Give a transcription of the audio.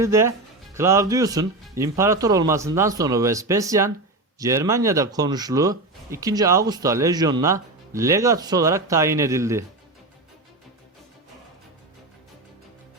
De Claudius'un imparator olmasından sonra Vespasian, Germanya'da konuşlu 2. Augusta Lejyonu'na legatus olarak tayin edildi.